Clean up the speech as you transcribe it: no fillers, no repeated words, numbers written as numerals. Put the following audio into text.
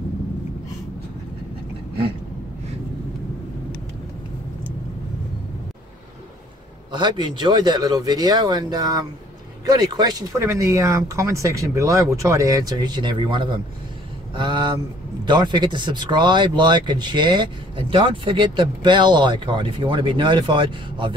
I hope you enjoyed that little video, and got any questions, put them in the comment section below. We'll try to answer each and every one of them. Don't forget to subscribe, like and share, and don't forget the bell icon if you want to be notified of